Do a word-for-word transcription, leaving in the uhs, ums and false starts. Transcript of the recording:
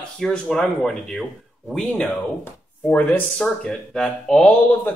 Here's what I'm going to do. We know for this circuit that all of the